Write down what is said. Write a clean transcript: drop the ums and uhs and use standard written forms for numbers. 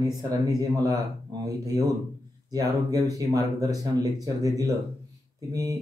आणि सरांनी जे मला इथे येऊन जे आरोग्याविषयी मार्गदर्शन, लेक्चर जे दिलं ते मी.